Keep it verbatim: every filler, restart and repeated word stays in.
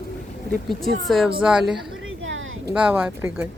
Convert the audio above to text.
Репетиция в зале. Давай, прыгай.